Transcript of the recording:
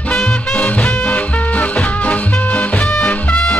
(no speech)